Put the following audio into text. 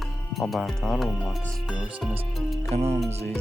Haberdar olmak istiyorsanız kanalımızı